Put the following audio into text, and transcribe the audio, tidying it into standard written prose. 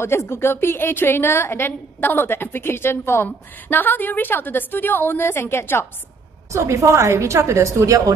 Or just Google PA trainer and then download the application form. Now, how do you reach out to the studio owners and get jobs? So before I reach out to the studio